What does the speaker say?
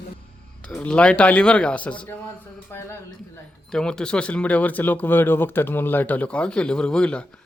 तर लाईट आली बरं का असंच. मोठ्या माणसाचं पाय लागलं की लाईट. त्यामुळे ते सोशल मीडियावरचे लोक व्हिडिओ बघतात म्हणून लाईट आले. काय केलं बरं बघितलं.